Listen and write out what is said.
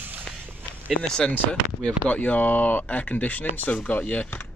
In the centre we have got your air conditioning, so we've got your